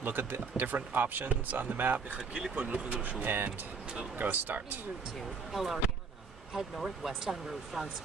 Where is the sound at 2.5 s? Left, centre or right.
Right.